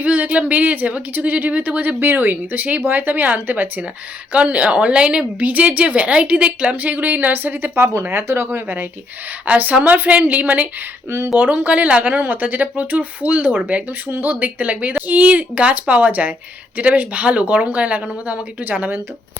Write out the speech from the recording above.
Review দেখলাম বেরিয়েছে, আবার কিছু কিছু রিভিউতে বলছে বেরোয়নি। তো সেই ভয়তে আমি আনতে পারছি না, কারণ অনলাইনে বীজের যে ভ্যারাইটি দেখলাম সেগুলো এই নার্সারিতে পাবো না, এত রকমের ভ্যারাইটি। আর সামার ফ্রেন্ডলি মানে গরমকালে লাগানোর মতো, যেটা প্রচুর ফুল ধরবে, একদম সুন্দর দেখতে লাগবে, কি গাছ পাওয়া যায় যেটা বেশ ভালো গরমকালে লাগানোর মতো, আমাকে একটু জানাবেন তো।